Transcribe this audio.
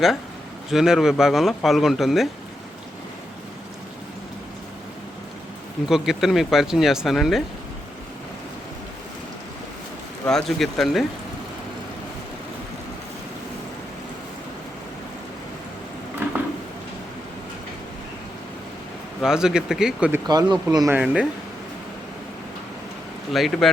Junior విభాగంలో పాల్గొంటుంది. ఇంకొక గిత్తని మీకు పరిచయం చేస్తానండి. రాజు గిత్త అండి. రాజు గిత్తకి కొద్ది కాలు నొప్పులు ఉన్నాయండి. లైట్.